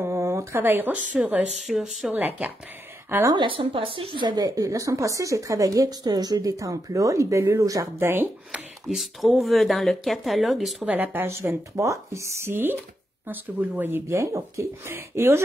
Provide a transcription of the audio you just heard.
On travaillera sur la carte. Alors, la semaine passée, j'ai travaillé avec ce jeu d'étampes-là, Libellule au jardin. Il se trouve dans le catalogue, il se trouve à la page 23, ici. Je pense que vous le voyez bien, OK. Et aujourd'hui,